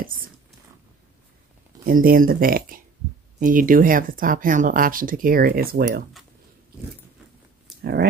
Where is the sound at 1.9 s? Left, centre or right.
Right.